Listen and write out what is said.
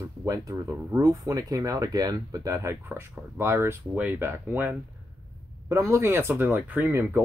Went through the roof when it came out again, but that had Crush Card Virus way back when. But I'm looking at something like Premium.